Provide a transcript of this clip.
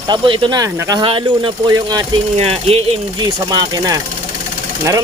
Tapos ito na, nakahalo na po yung ating AMG sa makina.